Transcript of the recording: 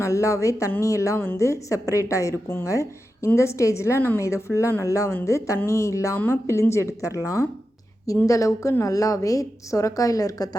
நல்லாவே தண்ணியெல்லாம் வந்து செப்பரேட் ஆகிருக்குங்க. இந்த ஸ்டேஜில் நம்ம இதை ஃபுல்லாக நல்லா வந்து தண்ணி இல்லாமல் பிழிஞ்சு எடுத்துடலாம். இந்த அளவுக்கு நல்லாவே சொரக்காயில் இருக்க.